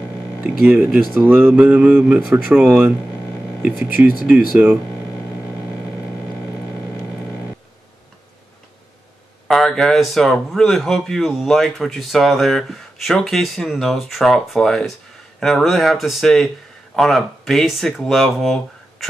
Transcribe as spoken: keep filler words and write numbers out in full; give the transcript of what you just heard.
to give it just a little bit of movement for trolling if you choose to do so. Alright guys, so I really hope you liked what you saw there, showcasing those trout flies. And I really have to say, on a basic level,